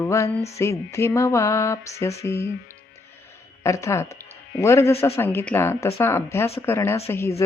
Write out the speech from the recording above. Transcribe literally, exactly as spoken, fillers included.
सिद्धिमवाप्स्यसि. अर्थात वर जसा सांगितला तसा अभ्यास करण्यासही जर.